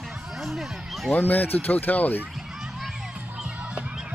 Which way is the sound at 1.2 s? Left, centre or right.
Left.